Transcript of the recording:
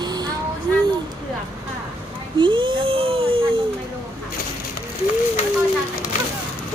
เอาชานมเผือกค่ะ แล้วก็ชานมไมโลค่ะ แล้วก็ชาไข่มุกค่ะ